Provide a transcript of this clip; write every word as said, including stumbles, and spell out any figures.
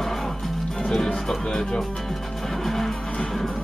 To stop their job.